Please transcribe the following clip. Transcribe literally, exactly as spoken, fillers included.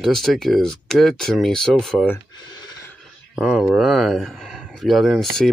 This ticket is good to me so far. All right. If y'all didn't see